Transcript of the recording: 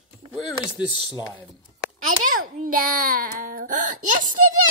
Where is this slime? I don't know. Yesterday.